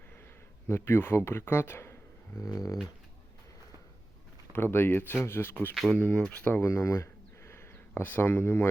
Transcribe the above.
Напівфабрикат продається в зв'язку з певними обставинами, а саме немає.